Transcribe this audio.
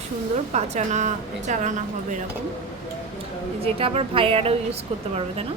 সুন্দর 5 আনা 4 আনা হবে এরকম, যেটা আবার ভাইয়ারাও ইউজ করতে পারবে, তাই না?